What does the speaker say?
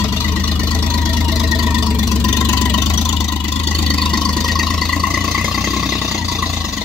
(no speech)